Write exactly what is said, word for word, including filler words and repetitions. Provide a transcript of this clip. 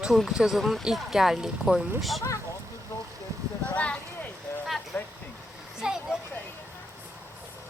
Turgut Özal'ın ilk geldiği koymuş.